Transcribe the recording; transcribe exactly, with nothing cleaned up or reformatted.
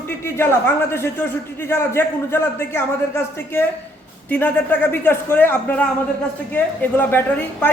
চৌষট্টিটি জেলা, বাংলাদেশের চৌষট্টিটি জেলা, যে কোনো জেলার থেকে আমাদের কাছ থেকে তিন হাজার টাকা বিকাশ করে আপনারা আমাদের কাছ থেকে এগুলা ব্যাটারি পাই।